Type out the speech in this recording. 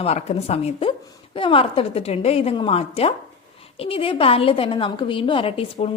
വറക്കുന്ന സമയത്ത് ഞാൻ വറുത്തെടുത്തിട്ടുണ്ട്. ഇതങ്ങ് മാറ്റാം. ഇനി ഇതേ പാനിൽ തന്നെ നമുക്ക് വീണ്ടും അര ടീസ്പൂൺ.